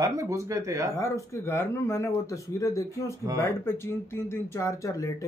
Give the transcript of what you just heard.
घर में घुस गए थे यार। यार उसके घर में मैंने वो तस्वीरें देखी, उसकी बेड पे तीन तीन चार चार लेटे।